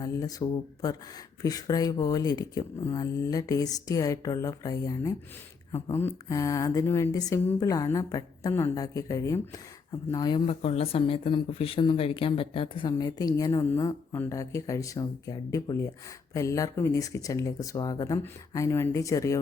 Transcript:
നല്ല super fish fry പോലെ ഇരിക്കും. നല്ല ടേസ്റ്റി ആയിട്ടുള്ള ഫ്രൈ ആണ്. അപ്പം അതിനുവേണ്ടി സിമ്പിളാണ്, പെട്ടെന്ന് ഉണ്ടാക്കി കഴിയും. അപ്പം നോയമ്പൊക്കെ ഉള്ള സമയത്ത് നമുക്ക് ഫിഷൊന്നും കഴിക്കാൻ പറ്റാത്ത സമയത്ത് ഇങ്ങനെ ഒന്ന് ഉണ്ടാക്കി കഴിച്ച് നോക്കിക്കുക, അടിപൊളിയാണ്. അപ്പോൾ എല്ലാവർക്കും വിനീസ് കിച്ചണിലേക്ക് സ്വാഗതം. അതിനുവേണ്ടി ചെറിയ